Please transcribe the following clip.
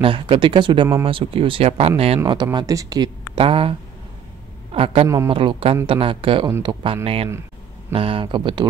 Nah, ketika sudah memasuki usia panen, otomatis kita akan memerlukan tenaga untuk panen. Nah, kebetulan.